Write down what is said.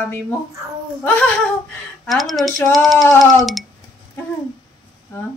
Mami mo. Ang lusog. Huh?